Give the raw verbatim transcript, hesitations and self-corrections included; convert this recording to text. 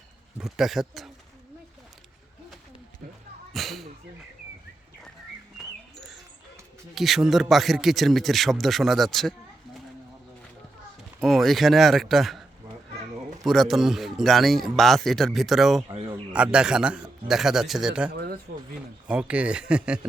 ভুট্টা ক্ষেত। কি সুন্দর পাখির কিচিরমিচির শব্দ শোনা যাচ্ছে। ও, এখানে আর একটা পুরাতন গাড়ি বাস, এটার ভিতরেও আড্ডাখানা দেখা যাচ্ছে যেটা। ওকে।